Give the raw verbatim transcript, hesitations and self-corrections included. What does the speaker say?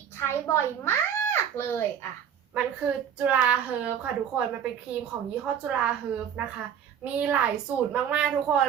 ใช้บ่อยมากเลยอะ มันคือจุฬาเฮิร์บค่ะทุกคน มันเป็นครีมของยี่ห้อจุฬาเฮิร์บนะคะ มีหลายสูตรมากๆทุกคน